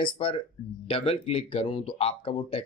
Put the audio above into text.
इस पर double click करूं तो आपका वो टेक्स्ट।